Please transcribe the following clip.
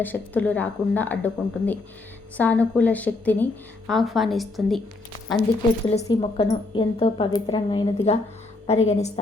శక్తులు రాకుండా అడ్డుకుంటుంది. సానుకూల శక్తిని ఆహ్వానిస్తుంది. అందుకే తులసి మొక్కను ఎంతో పవిత్రమైనదిగా పరిగణిస్తారు.